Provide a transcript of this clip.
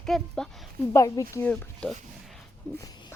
বা বারবিকিউর ভিতর।